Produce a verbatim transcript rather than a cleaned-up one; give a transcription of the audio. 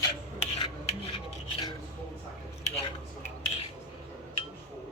Wenn du kommen und sagen, ja, wieso haben wir das nicht können sonst?